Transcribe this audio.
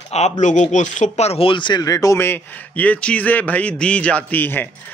आप लोगों को सुपर होलसेल रेटों में ये चीज़ें भाई दी जाती हैं।